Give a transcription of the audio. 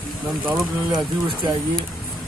ನಮ್ಮ ತಾಲೂಕಿನಲ್ಲಿ ಅತಿವೃಷ್ಟಿಯಾಗಿ.